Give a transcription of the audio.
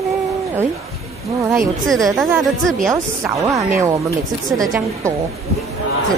哎，哦，它有字的，但是它的字比较少啊，没有我们每次吃的这样多。